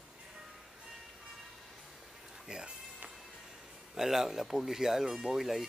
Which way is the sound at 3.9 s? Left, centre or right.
Centre.